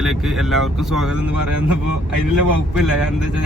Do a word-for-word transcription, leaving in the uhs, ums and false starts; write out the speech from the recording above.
ലേക്ക് എല്ലാവർക്കും സ്വാഗതം എന്ന് പറയുന്നപ്പോ അതിനുള്ള വകുപ്പില്ല. കാരണം എന്താ വെച്ചാൽ.